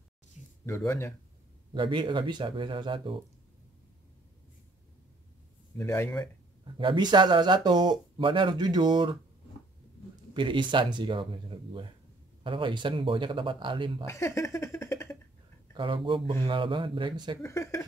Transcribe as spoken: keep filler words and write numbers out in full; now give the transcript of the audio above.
Dua-duanya. Nggak bi- nggak bisa pilih salah satu. Milih aing we. Nggak bisa salah satu. Mana harus jujur. Pilih Isan sih kalau menurut gue. Karena kalau Isan bawanya ke tempat alim, Pak. Kalau gue bengal banget, brengsek.